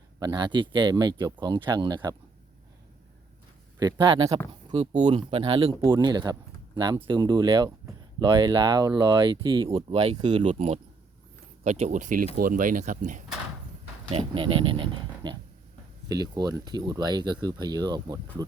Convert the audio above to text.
ปัญหาที่แก้ไม่จบของช่างนะครับ ผิดพลาดนะครับคือปูนปัญหาเรื่องปูนนี่แหละครับ น้ำซึมดูแล้ว รอยร้าวรอยที่อุดไว้คือหลุดหมด ก็จะอุดซิลิโคนไว้นะครับเนี่ย ซิลิโคนที่อุดไว้ก็คือเพเยอออกหมดหลุด